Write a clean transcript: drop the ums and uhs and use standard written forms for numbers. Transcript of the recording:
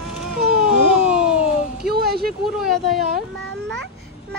क्यों ऐसे क्यों रोया था यार? मम्मा।